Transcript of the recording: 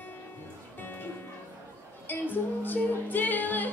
And don't you dare.